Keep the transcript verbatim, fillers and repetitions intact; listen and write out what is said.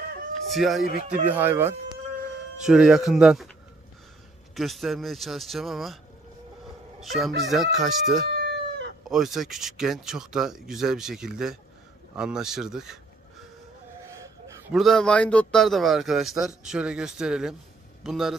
Siyah ibikli bir hayvan. Şöyle yakından göstermeye çalışacağım ama şu an bizden kaçtı. Oysa küçükken çok da güzel bir şekilde anlaşırdık. Burada Wyandott'lar da var arkadaşlar. Şöyle gösterelim. Bunları